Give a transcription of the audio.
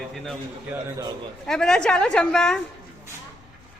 એ બધા ચાલો જમવા.